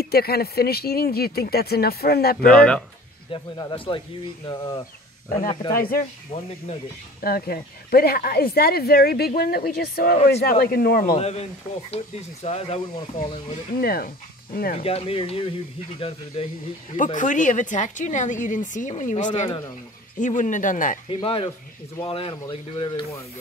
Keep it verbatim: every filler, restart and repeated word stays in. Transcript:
They're kind of finished eating. Do you think that's enough for him, that bird? No, no. Definitely not. That's like you eating a, uh, An appetizer? One McNugget. Okay. But is that a very big one that we just saw, or is that like a normal? eleven, twelve foot, decent size. I wouldn't want to fall in with it. No, no. If he got me or you, he'd, he'd be done for the day. He, he, But could he have attacked you now that you didn't see him when you were standing? oh, no, no, no, no. He wouldn't have done that. He might have. He's a wild animal. They can do whatever they want.